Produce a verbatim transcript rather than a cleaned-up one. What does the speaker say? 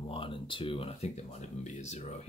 One and two, and I think there might even be a zero.